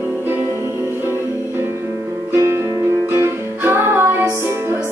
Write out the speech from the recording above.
How are you supposed